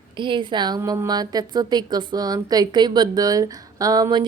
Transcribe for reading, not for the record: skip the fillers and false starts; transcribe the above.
हे सांग मम्मा त्याचं ते कसं, कैकईबद्दल म्हणजे.